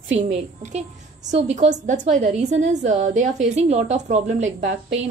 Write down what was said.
female. Okay, so because that's why the reason is they are facing lot of problem like back pain.